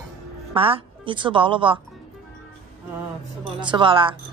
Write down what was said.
妈，你吃饱了不？啊，吃饱了。吃饱了。